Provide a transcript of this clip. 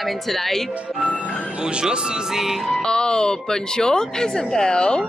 I'm in today. Bonjour, Susie. Oh, bonjour, Peasant Belle.